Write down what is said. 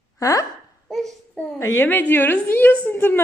Ha? İşte. Yeme diyoruz, yiyorsun tırnak.